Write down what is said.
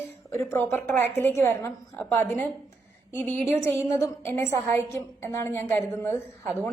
ഒരു പ്രോപ്പർ ട്രാക്കിലേക്ക് വരണം. അപ്പൊ അതിന് ഈ വീഡിയോ ചെയ്യുന്നതും എന്നെ സഹായിക്കും എന്നാണ് ഞാൻ കരുതുന്നത്. അതുകൊണ്ട്.